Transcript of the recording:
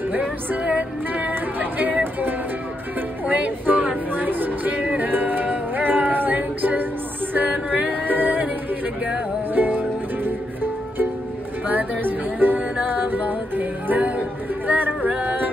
We're sitting at the airport, waiting for our flight to Juneau. We're all anxious and ready to go. But there's been a volcano that erupted.